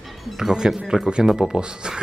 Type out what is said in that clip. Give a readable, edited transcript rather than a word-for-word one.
Recogiendo popos.